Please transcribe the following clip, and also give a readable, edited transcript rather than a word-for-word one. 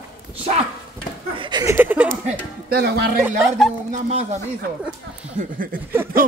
Te lo voy a arreglar, digo, una masa me hizo. No.